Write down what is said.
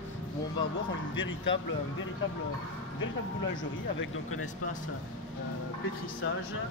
Où on va avoir une véritable boulangerie avec donc un espace pétrissage.